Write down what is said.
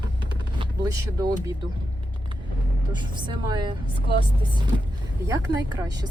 Ближче до обіду. Тож все має скластись якнайкраще.